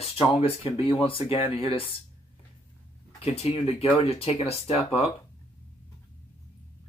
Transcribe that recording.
Strong as can be once again, and you're just continuing to go and you're taking a step up.